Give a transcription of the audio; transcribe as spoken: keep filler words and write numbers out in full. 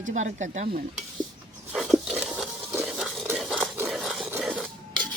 வச்சு வறுக்கத்தான் வேணும்.